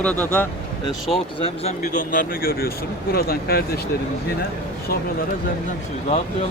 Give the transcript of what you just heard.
Burada da soğuk zemzem bidonlarını görüyorsunuz. Buradan kardeşlerimiz yine sofralara zemzem suyu dağıtıyorlar.